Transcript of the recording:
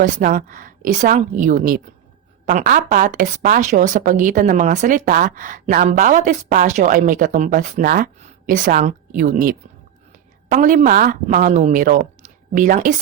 Ng isang unit. Pang-apat, espasyo sa pagitan ng mga salita na ang bawat espasyo ay may katumbas na isang unit. Panglima, mga numero. Bilang